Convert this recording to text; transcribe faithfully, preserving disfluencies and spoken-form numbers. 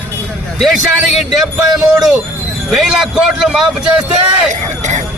దేశానికి డెబ్బై మూడు వేల కోట్లు మాపు చేస్తే.